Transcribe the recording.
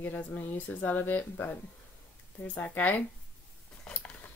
Get as many uses out of it, but there's that guy.